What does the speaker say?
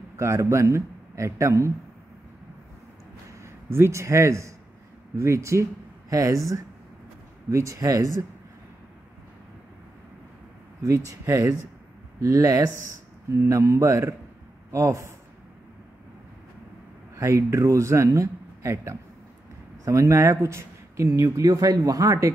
Carbon atom which has less number of hydrogen atom। समझ में आया कुछ कि न्यूक्लियोफाइल वहां अटैक।